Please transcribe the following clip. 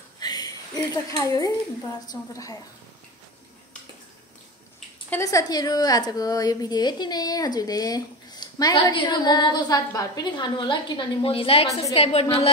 यो त खायो है, बार चौकेर खायो। हेलो साथीहरू, आजको यो भिडियो यति नै। हजुरले माया साथीहरू, मोमोको साथ भात पनि खानु होला, किनभने म लाइक सब्स्क्राइब गर्नु होला।